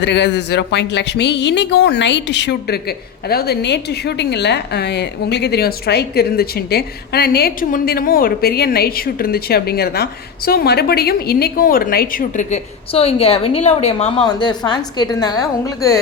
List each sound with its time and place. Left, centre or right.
0.0 s a woman's voice: left; by 16.0 s centre